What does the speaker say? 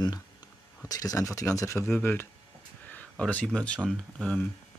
Hat sich das einfach die ganze Zeit verwirbelt. Aber das sieht man jetzt schon.